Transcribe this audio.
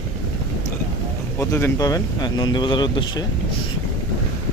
প্রতিদিন পাবেন নন্দীবাজারের উদ্দেশ্যে।